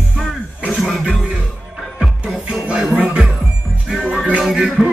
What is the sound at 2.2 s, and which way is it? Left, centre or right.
Music, right.